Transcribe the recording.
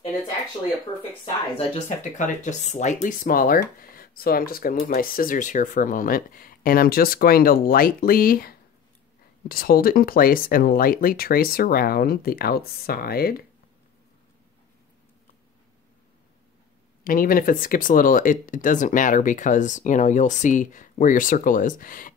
And it's actually a perfect size. I just have to cut it just slightly smaller. So I'm just going to move my scissors here for a moment. And I'm just going to lightly, just hold it in place and lightly trace around the outside. And even if it skips a little, it doesn't matter because, you know, you'll see where your circle is.